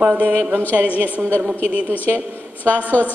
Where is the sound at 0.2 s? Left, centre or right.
Right.